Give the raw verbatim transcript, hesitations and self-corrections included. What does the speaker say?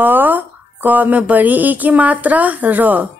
क में बड़ी ई की मात्रा र।